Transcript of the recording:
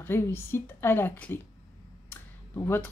Réussite à la clé. Donc votre